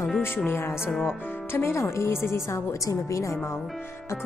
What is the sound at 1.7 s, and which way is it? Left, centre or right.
Speech, left.